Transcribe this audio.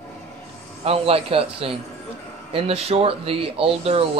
I don't like cutscene. In the short, the older